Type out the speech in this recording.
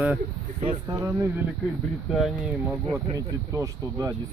Со стороны Великой Британии могу отметить то, что да,